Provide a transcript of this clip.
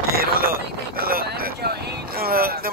Yeah, them